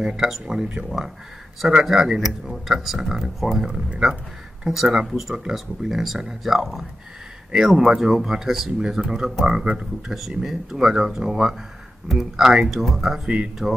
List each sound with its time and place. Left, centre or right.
0.0 s speech: centre
10.0 s speech: centre